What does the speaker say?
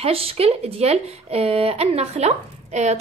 بحال الشكل ديال النخلة.